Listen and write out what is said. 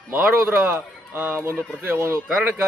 ಮಾಡೋದ್ರ ಒಂದು ಕಾರಣಕ್ಕಾಗಿ.